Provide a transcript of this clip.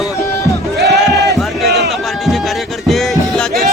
भारतीय जनता पार्टीचे कार्यकर्ते, जिल्हाध्यक्ष.